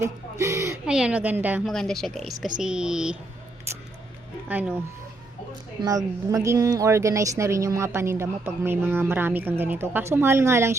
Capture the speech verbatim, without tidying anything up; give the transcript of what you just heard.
Ayan, maganda. Maganda siya, guys. Kasi, ano, mag, maging organized na rin yung mga paninda mo pag may mga marami kang ganito. Kaso mahal nga lang.